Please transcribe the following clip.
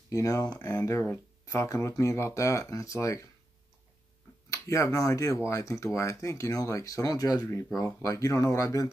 You know, and they were fucking with me about that, and it's like, you have no idea why I think the way I think, you know, like, so don't judge me, bro. Like, you don't know what I've been